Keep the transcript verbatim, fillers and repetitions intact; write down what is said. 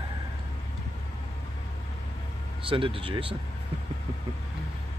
Send it to Jason.